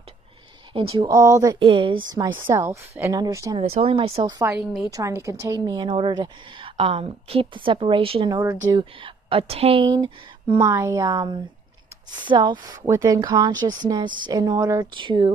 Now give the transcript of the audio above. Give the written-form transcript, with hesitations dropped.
into all that is myself, and understand that it's only myself fighting me, trying to contain me in order to keep the separation, in order to attain my self within consciousness, in order to